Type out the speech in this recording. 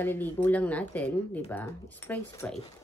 Kaliligo lang natin, di ba? Spray, spray.